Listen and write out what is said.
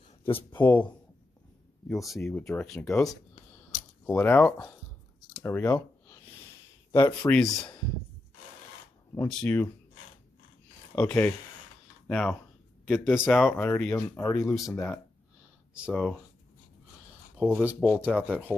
Just pull, you'll see what direction it goes. Pull it out. There we go. That frees once you, okay, now get this out. I already loosened that. So pull this bolt out that holds.